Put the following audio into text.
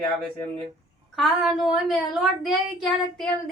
આવે છે એમને? ખાવાનું અમે લોટ દેવી, ક્યારેક તેલ.